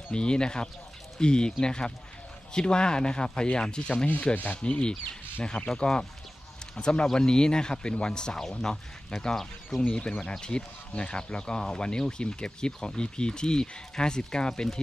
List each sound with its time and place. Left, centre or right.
0.1 s speech: left
9.8 s speech: left